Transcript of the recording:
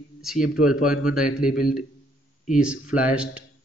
CM12.1 nightly build is flashed.